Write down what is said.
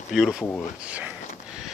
Beautiful woods.